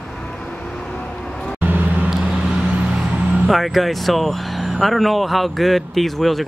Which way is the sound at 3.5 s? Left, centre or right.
Centre.